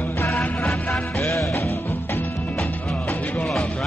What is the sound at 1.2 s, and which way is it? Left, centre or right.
Music, left.